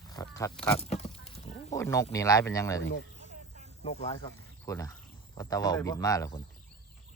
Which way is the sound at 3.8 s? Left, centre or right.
Left.